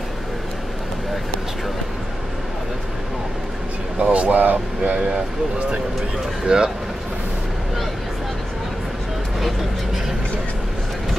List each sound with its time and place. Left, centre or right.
4.0 s speech: right
4.4 s speech: right
4.9 s speech: right
6.4 s speech: right